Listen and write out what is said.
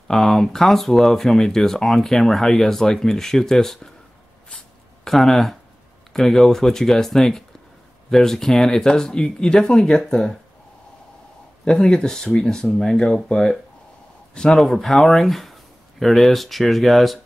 Comments below if you want me to do this on camera, how you guys like me to shoot this. Kind of gonna go with what you guys think. There's a can. It does. You definitely get the sweetness of the mango, but it's not overpowering. Here it is. Cheers, guys.